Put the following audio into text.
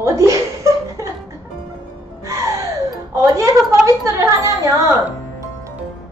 어디에서 서비스를 하냐면.